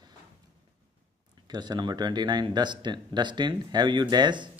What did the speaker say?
Question number 29, Dustin, have you dash.